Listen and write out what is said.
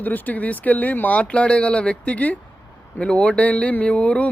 దృష్టికి తీసుకెళ్ళి మాట్లాడగల వ్యక్తికి మీరు ఓటేయండి. మీ ఊరు.